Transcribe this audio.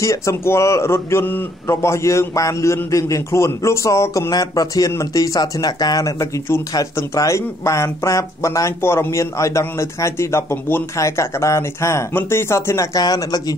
សម្គាល់រថយន្តរបស់យើងបានលឿនរៀងៗខ្លួន។ លោកសកំណាត ប្រធានមន្ទីរសាធារណការនិងដឹកជញ្ជូនខេត្តស្ទឹងត្រែង បានប្រាប់បណ្ដាញព័ត៌មានឲ្យដឹងនៅថ្ងៃទី19ខែកក្កដានេះថា មន្ទីរសាធារណការនិងដឹកជញ្